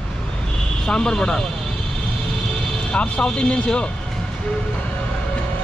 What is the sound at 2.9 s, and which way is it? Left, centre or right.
Speech, left.